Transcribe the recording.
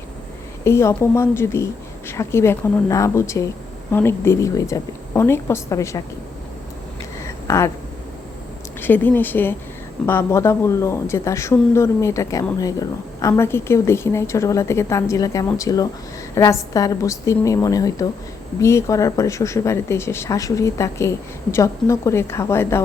এই অপমান যদি সাকিব এখনও না বুঝে, অনেক দেরি হয়ে যাবে, অনেক পস্তাবে সাকিব। আর সেদিন এসে বা বদা বলল যে তার সুন্দর মেয়েটা কেমন হয়ে গেল। আমরা কি কেউ দেখি নাই ছোটবেলা থেকে তানজিলা কেমন ছিল? রাস্তার বস্তির মেয়ে মনে হইতো। বিয়ে করার পরে শ্বশুরবাড়িতে এসে শাশুড়ি তাকে যত্ন করে খাওয়ায় দাওয়ায়।